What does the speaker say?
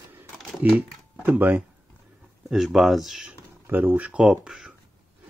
E também as bases para os copos.